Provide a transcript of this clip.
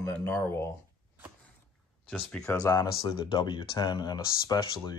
That Narwhal. Just because honestly the W10 and especially